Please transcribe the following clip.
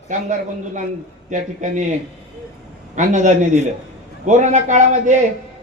कामगार बंधूंना त्या ठिकाणी अन्नधान्य दिलं. कोरोना काळामध्ये.